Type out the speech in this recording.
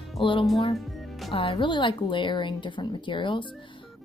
A little more. I really like layering different materials.